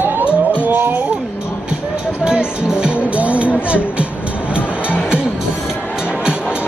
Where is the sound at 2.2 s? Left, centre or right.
Centre.